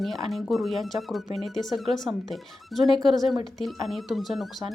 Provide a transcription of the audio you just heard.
आणि गुरु यांच्या कृपेने ते सगळं संपतंय. जुने कर्ज मिटतील आणि तुमचं नुकसान.